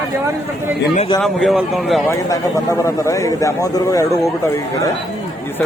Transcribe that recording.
ಇನ್ನೂ ಜನ ಮುಗಿಯವಲ್ ನೋಡ್ರಿ, ಅವಾಗಿಂದ ಹಂಗ ಬಂದ ಬರತ್ತಾರ. ಈಗ ದ್ಯಾಮವ್ವ ದುರ್ಗ ಎರಡು ಹೋಗ್ಬಿಟ್ಟಾವ ಈ ಕಡೆ. ಈ.